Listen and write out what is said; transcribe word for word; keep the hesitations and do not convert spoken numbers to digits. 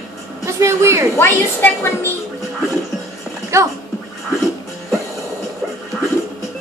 That's really weird. Why you step on me? Go.